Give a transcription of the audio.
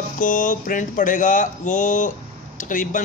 आपको प्रिंट पड़ेगा वो तकरीबन।